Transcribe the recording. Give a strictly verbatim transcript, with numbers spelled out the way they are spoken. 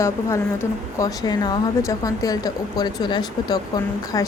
ভালো মতন কষিয়ে নেওয়া হবে। যখন তেলটা উপরে চলে আসবে তখন ঘাস।